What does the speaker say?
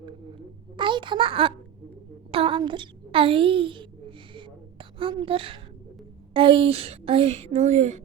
Ay tamam. Tamamdır. Ay. Tamamdır. Ay ay, ne oluyor?